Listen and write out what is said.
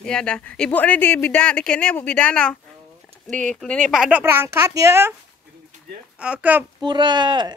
Ya dah. Ibu ini di bidan, di kéné Bu Bidan, oh. Di klinik Pak Dok berangkat ya. Oh, ke pura.